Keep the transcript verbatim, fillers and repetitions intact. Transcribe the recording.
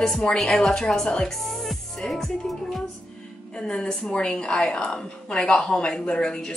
This morning, I left her house at like six, I think it was. And then this morning, I, um, when I got home, I literally just